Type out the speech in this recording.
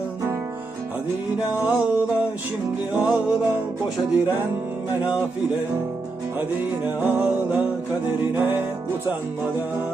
Hadi yine ağla, şimdi ağla, boşa direnme nafile. Hadi yine ağla kaderine utanmadan.